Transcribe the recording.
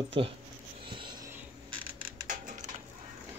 The.